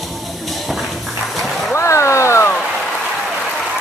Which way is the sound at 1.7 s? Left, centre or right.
Left.